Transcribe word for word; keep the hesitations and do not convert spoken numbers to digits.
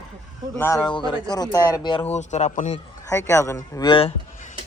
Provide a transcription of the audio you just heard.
नारळ वगैरे करू तयार बियार होऊस तर आपण हे आहे की अजून वेळ.